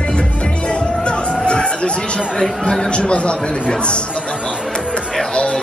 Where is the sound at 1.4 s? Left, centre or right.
Left.